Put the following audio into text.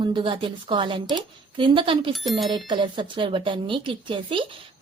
ముందుగా తెలుసుకోవాలంటే క్రింద కనిపిస్తున్న red colour subscribe button ని క్లిక్ చేసి.